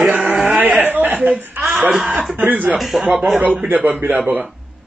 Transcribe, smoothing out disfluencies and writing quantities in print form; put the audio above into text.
But Prince, pauda kupinda pambira apa ka.